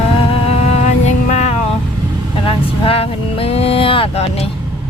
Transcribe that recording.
ยังมาเอากำลังสิพาเพิ่นเมื่อตอนนี้